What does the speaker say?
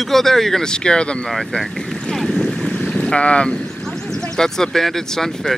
You go there, you're going to scare them though, I think. Okay. That's the banded sunfish.